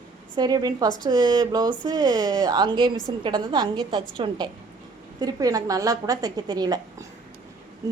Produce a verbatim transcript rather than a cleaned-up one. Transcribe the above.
சரி அப்படின்னு first blouse அங்கேயே மிஷின் கிடந்தது, அங்கேயே தைச்சிட்டு வந்துட்டேன். திருப்பி எனக்கு நல்லா கூட தைக்க தெரியல.